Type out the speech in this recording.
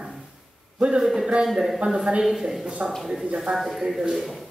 Voi dovete prendere, quando farete, non so, avete già fatto credo le